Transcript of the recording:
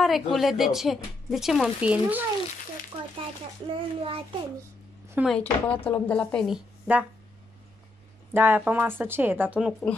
Arecule, de ce? De ce mă împingi? Nu mai e ciocolată, nu la Penny. Nu mai e ciocolată, luăm de la Penny. Da. Da, aia pe masă ce e? Dar tu nu.